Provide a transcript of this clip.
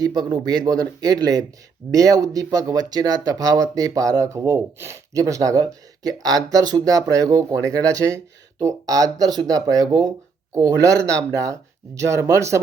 ઉદ્દીપકનું ભેદબોધન એટલે બે ઉદ્દીપક વચ્ચેના તફાવતને પારખવો. જે પ્રશ્ન આગળ કે આંતરસૂઝના પ્રયોગો કોણે કરેલા છે? તો આંતરસૂઝના પ્રયોગો કોહલર નામના જર્મન.